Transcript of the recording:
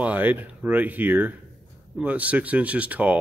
Wide right here, about 6 inches tall.